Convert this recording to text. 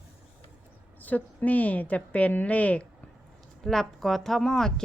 ชุดนี้จะเป็นเลข ลับกทม.